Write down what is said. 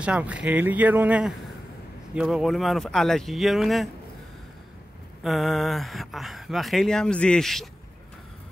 هم خیلی گرونه، یا به قول معروف الکی گرونه و خیلی هم زشت.